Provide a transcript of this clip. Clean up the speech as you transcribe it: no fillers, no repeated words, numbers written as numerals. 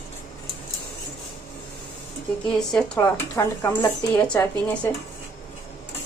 क्योंकि इससे थोड़ा ठंड कम लगती है चाय पीने से।